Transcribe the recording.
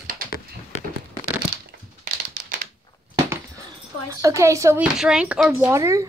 Okay, so we drank our water.